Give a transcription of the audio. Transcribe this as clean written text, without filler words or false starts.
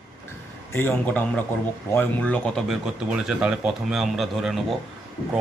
এই অঙ্কটা আমরা করব। ক্রয় মূল্য কত বের করতে বলেছে, তাহলে প্রথমে আমরা ধরে নেব।